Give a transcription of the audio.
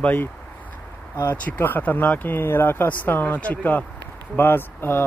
بھائی، چکا خطرناکیں علاقہ استاں، چکا باز۔